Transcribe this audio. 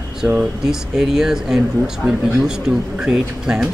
So these areas and routes will be used to create plans.